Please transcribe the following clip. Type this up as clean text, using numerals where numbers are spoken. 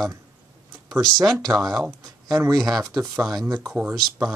percentile, and we have to find the corresponding